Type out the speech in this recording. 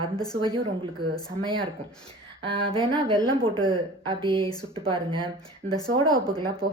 அந்த சுவையும் உங்களுக்கு செம்மையாக இருக்கும். வேணால் வெல்லம் போட்டு அப்படியே சுட்டு பாருங்க. இந்த சோடா உப்புக்கெல்லாம் போக.